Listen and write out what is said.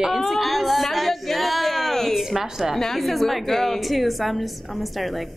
Insecure. Now you're gonna be. Smash that. This is Now you will my girl be. too, so I'm gonna start like.